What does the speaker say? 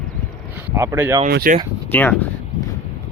આપણે જવાનું છે ત્યાં.